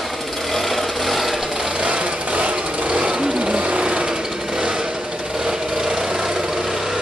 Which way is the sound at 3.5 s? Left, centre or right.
Right.